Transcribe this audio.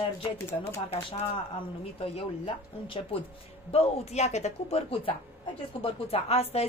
Energetică, nu? Parcă așa am numit-o eu la început. Boat, iată, cu bărcuța. Mergeți cu bărcuța astăzi.